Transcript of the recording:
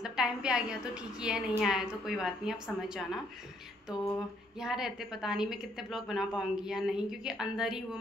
मतलब टाइम पे आ गया तो ठीक ही है, नहीं आया तो कोई बात नहीं, आप समझ जाना। तो यहाँ रहते पता नहीं मैं कितने ब्लॉग बना पाऊँगी या नहीं, क्योंकि अंदर ही हूँ।